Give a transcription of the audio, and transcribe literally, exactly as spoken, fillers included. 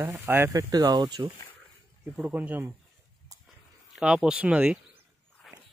ఆ ఎఫెక్ట్ కావచ్చు. ఇప్పుడు కొంచెం కాపు వస్తున్నది.